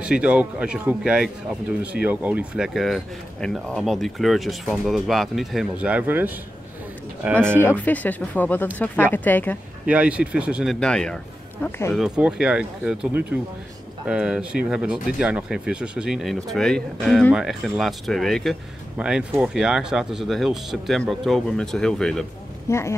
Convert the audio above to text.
Je ziet ook, als je goed kijkt, af en toe dan zie je ook olievlekken en allemaal die kleurtjes van dat het water niet helemaal zuiver is. Maar zie je ook vissers bijvoorbeeld? Dat is ook vaak het teken. Ja, je ziet vissers in het najaar. Vorig jaar, tot nu toe, we hebben dit jaar nog geen vissers gezien, één of twee, maar echt in de laatste 2 weken. Maar eind vorig jaar zaten ze er heel september, oktober met z'n heel velen.